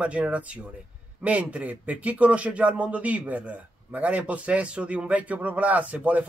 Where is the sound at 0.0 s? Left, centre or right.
Right.